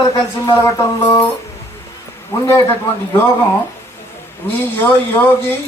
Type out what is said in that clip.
కలిసి మెలగటంలో ఉండేటటువంటి యోగం నీ యోగి.